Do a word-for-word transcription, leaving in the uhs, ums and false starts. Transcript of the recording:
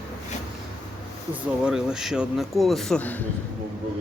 Заварили ще одне колесо.